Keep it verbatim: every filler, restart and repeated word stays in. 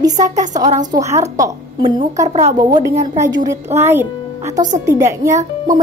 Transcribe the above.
Bisakah seorang Soeharto menukar Prabowo dengan prajurit lain atau setidaknya